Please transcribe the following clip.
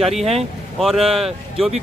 जारी हैं और जो भी।